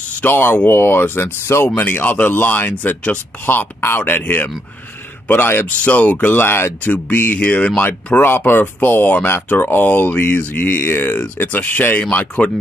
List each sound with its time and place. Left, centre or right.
0.2 s speech: left
1.8 s speech: left
6.4 s speech: left
6.9 s speech: left
8.2 s speech: left